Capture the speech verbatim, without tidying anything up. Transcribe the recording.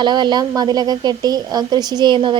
സ്ഥലമെല്ലാം മതിലൊക്കെ കെട്ടി കൃഷി ചെയ്യുന്നത്.